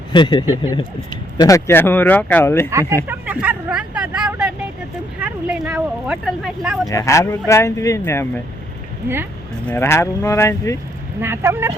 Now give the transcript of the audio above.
તો કે હું રોકાવ લે. આ કઈ તમને સારું રાંધતા જ આવડે નહીં તો તમે સારું લઈને આવો, હોટલમાં જ લાવો તો. સારું જ રાંધવી ને અમે. હે? અમે સારું ન રાંધવી. ના, તમને.